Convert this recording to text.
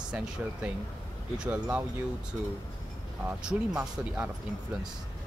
Essential thing which will allow you to truly master the art of influence.